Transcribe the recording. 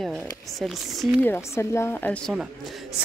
Celles-ci, alors celles-là, elles sont là.